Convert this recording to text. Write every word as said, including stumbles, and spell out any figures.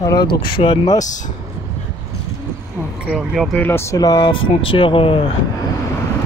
Voilà, donc je suis à Annemasse. Donc euh, regardez, là c'est la frontière euh,